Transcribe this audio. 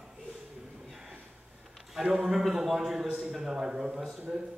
I don't remember the laundry list, even though I wrote most of it.